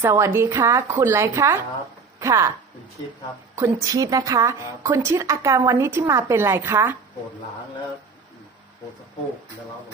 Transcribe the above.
สวัสดีค่ะ คุณอะไรคะ ครับ ค่ะ คุณชิดครับ คุณชิดนะคะ ครับ คุณชิดอาการวันนี้ที่มาเป็นอะไรคะ ปวดหลังแล้วปวดสะโพกแล้วเรา